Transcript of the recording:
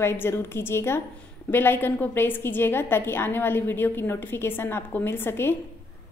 ज़रूर कीजिएगा, bell icon को प्रेस कीजिएगा ताकि आने वाली वीडियो की नोटिफिकेशन आपको मिल सके।